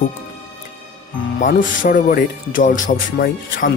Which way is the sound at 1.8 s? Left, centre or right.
Left.